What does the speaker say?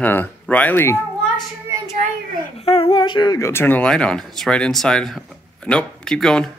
Huh. Riley. Our washer and dryer in. Our washer. Go turn the light on. It's right inside. Nope. Keep going.